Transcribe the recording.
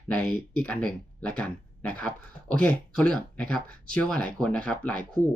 ในอีกอันหนึ่งละกันนะครับโอเค เข้าเรื่องนะครับ เชื่อว่าหลายคนนะครับหลายคู่